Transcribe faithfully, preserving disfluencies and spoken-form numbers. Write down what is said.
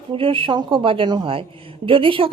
পুজোর শঙ্খ বাজানো হয়। যদি সকাল।